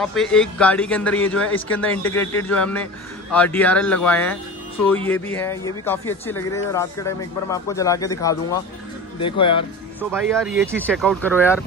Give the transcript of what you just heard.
यहाँ पे एक गाड़ी के अंदर ये जो है इसके अंदर इंटीग्रेटेड जो है हमने DRL लगवाए हैं। सो ये भी है, ये भी काफ़ी अच्छी लग रही है। रात के टाइम एक बार मैं आपको जला के दिखा दूंगा, देखो यार। तो भाई यार ये चीज़ चेकआउट करो यार।